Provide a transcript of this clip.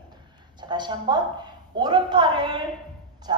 자, 다시 한번 오른팔을 자,